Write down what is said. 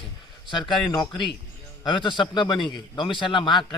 સરકારી નોકરી હવે તો સપના બની ગઈ. ડોમિસાઇલના માર્ક.